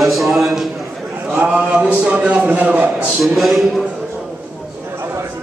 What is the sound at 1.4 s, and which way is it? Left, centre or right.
A man's voice, centre.